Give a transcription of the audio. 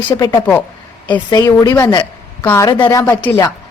ആവശ്യപ്പെട്ടപ്പോ SI ഓടി വന്ന് car തരാൻ പറ്റില്ല.